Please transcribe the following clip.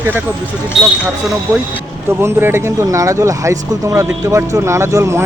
দেখো বিশ্বজিৎ ব্লক 790। তো বন্ধুরা, এটা কিন্তু নাড়াজোল হাই স্কুল তোমরা দেখতে পাচ্ছ, নাড়াজোল।